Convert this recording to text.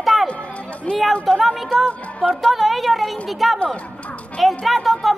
Ni autonómico, por todo ello reivindicamos el trato.